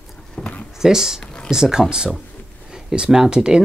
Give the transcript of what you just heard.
This is the console. It's mounted in